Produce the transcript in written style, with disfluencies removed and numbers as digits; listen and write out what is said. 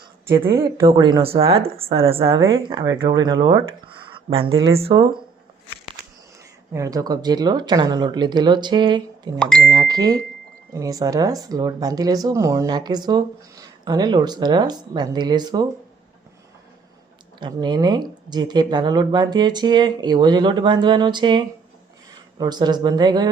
જેથી ઢોકળીનો સ્વાદ સરસ આવે. આપણે ઢોકળીનો લોટ બાંધી લઈશું. મેં અડધો કપ જેટલો ચણાનો લોટ લીધેલો છે, તેને આપણે નાખી અને સરસ લોટ બાંધી લઈશું. મોણ નાખીશું અને લોટ સરસ બાંધી લઈશું. આપણે એને જે થેપલાનો લોટ બાંધીએ છીએ એવો જ લોટ બાંધવાનો છે. લોટ સરસ બંધાઈ ગયો.